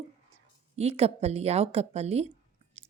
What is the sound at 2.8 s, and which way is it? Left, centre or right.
Chewing, right.